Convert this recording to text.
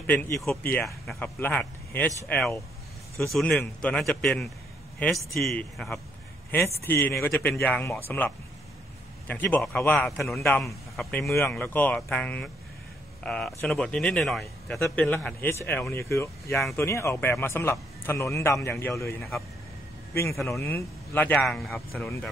เป็น Ecopia นะครับ รหัส HL 001 ตัวนั้นจะเป็น HT นะครับ HT เนี่ยก็จะเป็นยางเหมาะสำหรับ อย่างที่บอกครับว่าถนนดำนะครับในเมืองแล้วก็ทาง ชนบทนิดๆหน่อยๆแต่ถ้าเป็นรหัส HL นี่คือยางตัวนี้ออกแบบมาสำหรับถนนดำอย่างเดียวเลยนะครับ วิ่งถนนลาดยางนะครับ ถนนแบบ